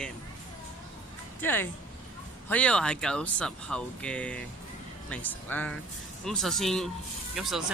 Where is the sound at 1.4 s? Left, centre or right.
Centre.